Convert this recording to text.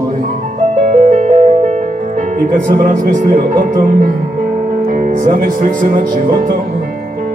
I kad sam razmislio o tom, zamislih se nad životom.